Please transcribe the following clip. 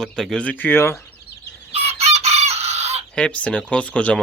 Gözüküyor. Hepsine koskocaman.